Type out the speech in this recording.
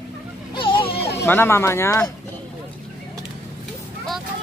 Mana mamanya?